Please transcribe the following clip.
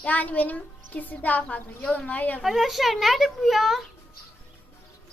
Yani benimkisi daha fazla. Yorumlara yazın. Arkadaşlar, nerede bu ya?